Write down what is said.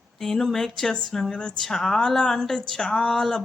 నేను మేక్ చేస్తున్నాను కదా, చాలా అంటే చాలా.